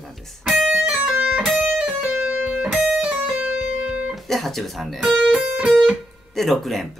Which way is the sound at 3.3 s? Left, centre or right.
Right.